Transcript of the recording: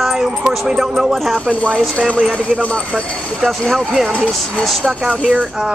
Of course, we don't know what happened, why his family had to give him up, but it doesn't help him. He's stuck out here.